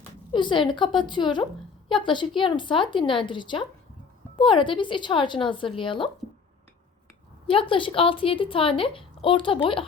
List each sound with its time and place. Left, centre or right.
0.3 s a woman's voice: centre
7.4 s a woman's voice: left